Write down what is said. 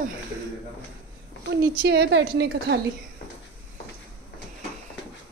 वो नीचे है बैठने का खाली।